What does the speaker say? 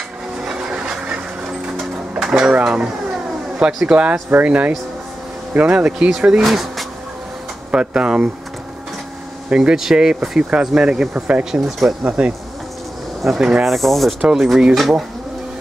They're plexiglass, very nice. We don't have the keys for these, but they're in good shape. A few cosmetic imperfections, but nothing radical. They're totally reusable.